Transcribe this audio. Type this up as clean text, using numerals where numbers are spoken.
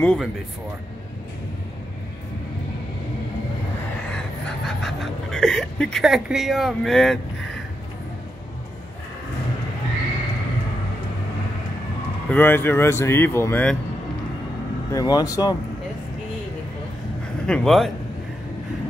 Moving before. You crack me up, man. It reminds me of Resident Evil, man. You want some? It's evil. What?